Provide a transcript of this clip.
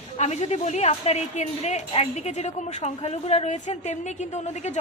আমি যদি বলি আপনার এই কেন্দ্রে একদিকে যেরকম সংখ্যালঘুরা রয়েছেন, তেমনি কিন্তু অন্যদিকে।